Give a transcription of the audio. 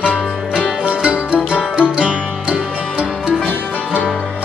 (no speech)